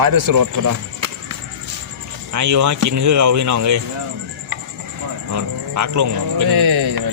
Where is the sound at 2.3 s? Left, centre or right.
Right.